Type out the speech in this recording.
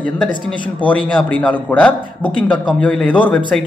எந்த டெஸ்டினேஷன் போறீங்க அப்படின்னாலும் கூட booking.comயோ இல்லை ஏதோ ஒரு வெப்சைட்.